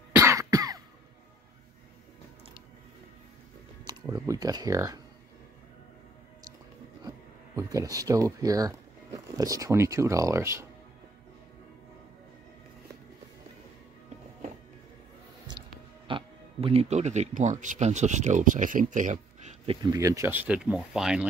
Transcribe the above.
What have we got here? We've got a stove here. That's $22. When you go to the more expensive stoves, I think they can be adjusted more finely.